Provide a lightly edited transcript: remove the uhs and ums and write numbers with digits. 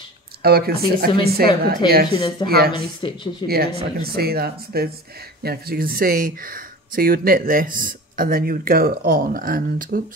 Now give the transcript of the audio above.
Oh, I can see, some interpretation as to how many stitches you're doing. Yes, I can see that. So there's, yeah, because you can see, so you would knit this and then you would go on and, oops.